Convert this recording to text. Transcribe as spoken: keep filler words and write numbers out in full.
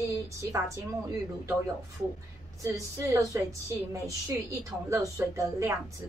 洗发精、沐浴乳都有附，只是热水器每续一桶热水的量只。